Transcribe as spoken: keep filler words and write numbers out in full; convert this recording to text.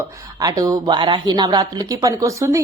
అటు వారాహి నవరాత్రులకి పనికొస్తుంది.